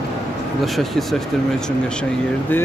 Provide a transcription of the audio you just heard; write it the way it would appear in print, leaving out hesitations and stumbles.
Burada şəkil çəkdirmək üçün qəşəng yerdir.